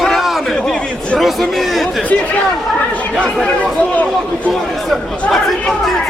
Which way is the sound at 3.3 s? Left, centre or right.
Centre.